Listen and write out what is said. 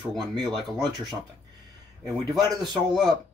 for one meal, like a lunch or something. And we divided this all up.